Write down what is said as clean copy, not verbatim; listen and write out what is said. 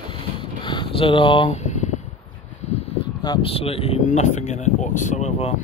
ZR, absolutely nothing in it whatsoever.